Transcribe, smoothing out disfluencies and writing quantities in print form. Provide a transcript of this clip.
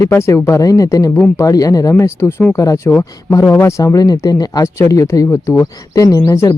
પાસે ઊભા રહીને તેને બૂમ પાડી અને રમેશ, તું શું કરા છો? મારો અવાજ સાંભળીને તેને આશ્ચર્ય થયું હતું. તેની નજર.